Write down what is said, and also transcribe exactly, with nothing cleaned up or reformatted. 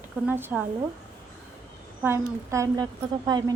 పెట్టుకున్నా చాలు. Five time లేకపోతే ఫైవ్.